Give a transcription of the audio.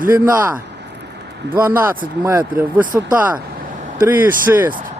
Длина 12 метрів, висота 3,6.